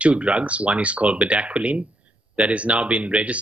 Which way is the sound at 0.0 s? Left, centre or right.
Right.